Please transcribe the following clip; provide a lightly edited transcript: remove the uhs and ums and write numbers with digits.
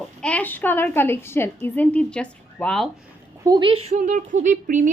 Ash colour collection, isn't it just wow? খুবই সুন্দর, খুবই প্রিমিয়াম।